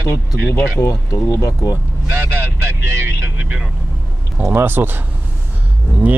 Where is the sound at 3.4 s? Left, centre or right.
Centre.